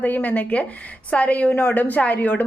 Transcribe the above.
എന്നൊക്കെ സരയുവിനോടും ശാരിയോടും.